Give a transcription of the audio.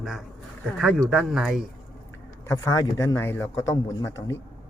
ได้ แต่ถ้าอยู่ด้านใน ถ้าฝ้าอยู่ด้านในเราก็ต้องหมุนมาตรงนี้